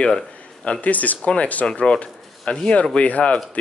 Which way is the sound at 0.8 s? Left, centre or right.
Left.